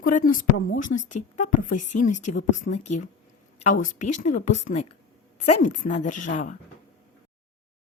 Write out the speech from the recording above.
Конкурентоспроможності та професійності випускників. А успішний випускник – це міцна держава.